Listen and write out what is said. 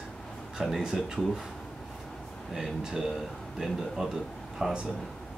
Carnassial tooth, and then the other parts.